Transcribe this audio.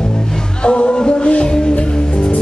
Over me.